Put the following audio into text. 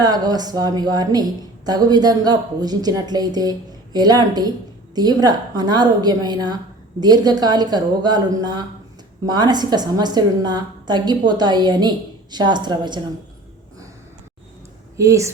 రాఘవ స్వామి వారిని తగు విధంగా పూజించినట్లయితే ఎలాంటి తీవ్ర అనారోగ్యమైన, దీర్ఘకాలిక రోగాలున్నా, మానసిక సమస్యలున్నా తగ్గిపోతాయి అని శాస్త్రవచనం. ఈ.